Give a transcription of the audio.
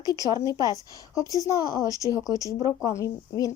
Чорний пес. Хлопці знали, що його кличуть Бровком, і він.